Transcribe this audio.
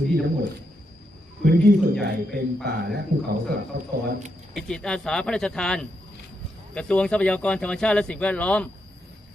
ที่ทั้งหมด พื้นที่ส่วนใหญ่เป็นป่าและภูเขาสลับซับซ้อน จิตอาสาพระราชทาน กระทรวงทรัพยากรธรรมชาติและสิ่งแวดล้อม